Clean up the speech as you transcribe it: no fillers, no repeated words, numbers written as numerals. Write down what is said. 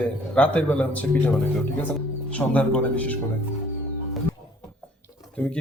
রাতের বেলা হচ্ছে পিঠা বানাইলো, ঠিক আছে, সন্ধ্যার পরে বিশেষ করে। তুমি কি?